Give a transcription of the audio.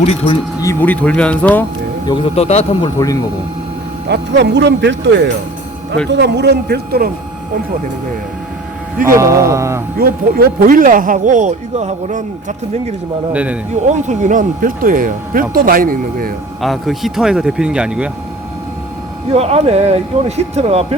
이 물이 돌면서 네. 여기서 또 따뜻한 물을 돌리는 거고. 따뜻한 물은 별도예요. 따뜻한 물은 별도로 온수가 되는 거예요. 이게는 요 보일러하고 이거하고는 같은 연결이지만은 네네네. 이 온수기는 별도예요. 별도 라인이 있는 거예요. 아, 그 히터에서 데피는 게 아니고요? 이 안에 이거는 히터가.